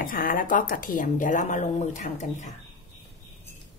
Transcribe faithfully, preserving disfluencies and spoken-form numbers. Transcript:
นะคะแล้วก็กระเทียมเดี๋ยวเรามาลงมือทำกันค่ะ